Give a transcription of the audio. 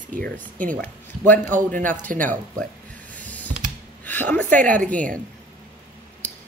Ears. Anyway, wasn't old enough to know, but I'm going to say that again.